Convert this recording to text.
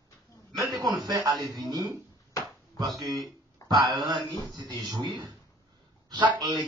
Men l te konn fè ale vini, paske paran ni se te jwif. Chak lè.